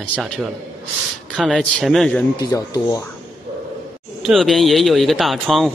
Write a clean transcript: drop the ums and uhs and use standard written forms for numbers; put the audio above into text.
下车了，看来前面人比较多啊。这边也有一个大窗户。